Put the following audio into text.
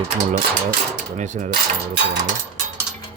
முல்லம் கணேசன் இருக்கிறாங்க.